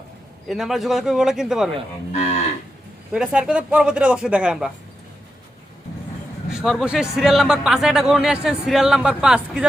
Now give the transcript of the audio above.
এই নাম্বারে যোগাযোগ করে গরুটা কিনতে পারবেন। তো এটা স্যার কথা, পরবর্তীটা দর্শক দেখাই আমরা। সর্বশেষ সিরিয়াল নাম্বার 5-এ একটা গরু নিয়ে আসছেন, সিরিয়াল নাম্বার 5 কি?